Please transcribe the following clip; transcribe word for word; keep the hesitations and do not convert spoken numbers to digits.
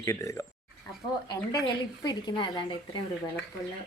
കേട്ടേക്കാം. അപ്പോൾ എന്റെ കയ്യിൽ ഇപ്പോൾ ഇരിക്കുന്ന ഏതാണ്ട് ഇത്രയും ഒരു വലുപ്പമുള്ള.